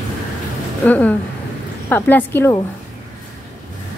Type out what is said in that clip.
14 kilo.